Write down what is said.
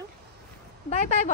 Bye bye.